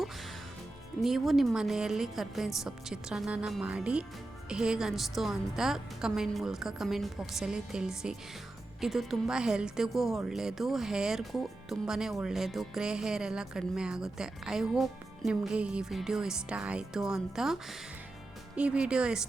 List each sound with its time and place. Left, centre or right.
1.0 s speech: centre